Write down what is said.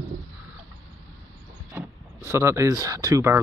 So that is 2 barrels.